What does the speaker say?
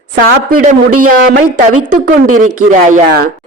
சாப்பிட முடியாமல் தவித்துக் கொண்டிருக்கிறாயா?